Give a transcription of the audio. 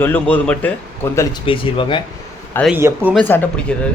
சொல்லும்போது மட்டும் கொந்தளிச்சு பேசிடுவாங்க. அதை எப்பவுமே சண்டை பிடிக்கிறது.